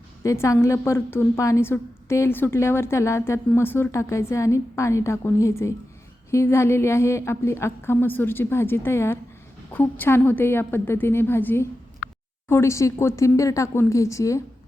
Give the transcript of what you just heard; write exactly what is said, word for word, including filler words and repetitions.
ते चांगलं परतून पाणी सुट तेल सुटल्यावर त्याला त्यात मसूर टाकायचं आणि पाणी टाकून घ्यायचं आहे. ही झालेली आहे आपली अख्खा मसूरची भाजी तयार. खूप छान होते या पद्धतीने भाजी. थोडीशी कोथिंबीर टाकून घ्यायची आहे.